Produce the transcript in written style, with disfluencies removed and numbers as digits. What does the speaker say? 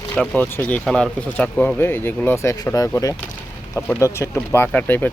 তারপর হচ্ছে যে এখানে আর কিছু চাকু হবে, এই যেগুলো আছে 100 টাকা করে। তারপর এটা হচ্ছে একটু বাঁকা টাইপের।